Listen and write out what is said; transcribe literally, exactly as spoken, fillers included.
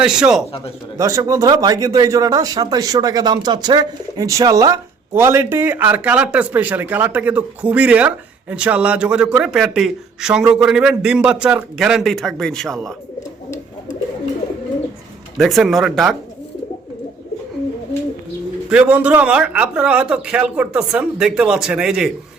সাতাইশশো। সাতাইশশো টাকা। দর্শক বন্ধুরা, ভাই কিন্তু এই জোড়াটা সাতাইশশো টাকা দাম চাচ্ছে ইনশাআল্লাহ। কোয়ালিটি আর কালারটা, স্পেশালি কালারটা কিন্তু খুবই রেয়ার। ইনশাআল্লাহ যোগাযোগ করে পেয়ারটি সংগ্রহ করে নেবেন, ডিম বাচ্চার গ্যারান্টি থাকবে ইনশাআল্লাহ। দেখছেন নরের ডাক। প্রিয় বন্ধুরা আমার, আপনারা হয়তো খেয়াল করতেছেন, দেখতে পাচ্ছেন এই যে।